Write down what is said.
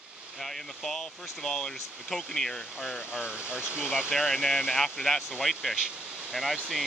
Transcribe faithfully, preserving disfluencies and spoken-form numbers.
Uh, in the fall, first of all, there's the kokanee are, are, are, are schooled up there, and then after that's the whitefish. And I've seen